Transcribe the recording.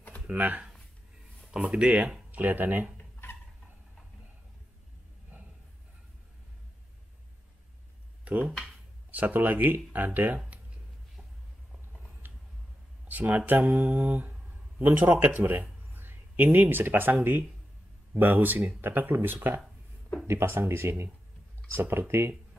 Nah, tambah gede ya kelihatannya. Tuh, satu lagi ada semacam luncur roket sebenarnya. Ini bisa dipasang di bahu sini, tapi aku lebih suka dipasang di sini. Seperti